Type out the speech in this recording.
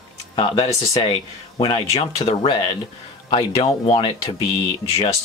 That is to say, when I jump to the red, I don't want it to be just